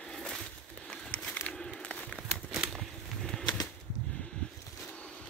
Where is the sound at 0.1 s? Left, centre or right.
Centre.